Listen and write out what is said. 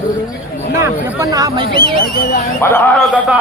16వ జత.